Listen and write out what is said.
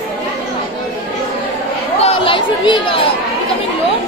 The light should be becoming low.